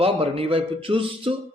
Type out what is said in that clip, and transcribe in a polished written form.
మరి నీ వైపు చూస్తూ.